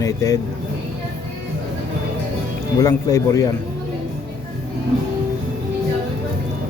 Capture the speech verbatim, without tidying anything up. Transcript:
Marinated. Walang flavor yan.